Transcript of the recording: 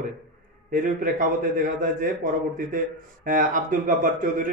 এরই প্রেক্ষাপটে দেখা যায় যে পরবর্তীতে আব্দুল গাব্বার চৌধুরী।